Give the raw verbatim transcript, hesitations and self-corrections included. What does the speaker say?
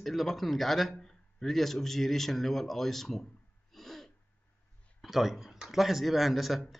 L buckling على radius of gyration اللي هو ال i small. طيب، تلاحظ إيه بقى يا هندسة؟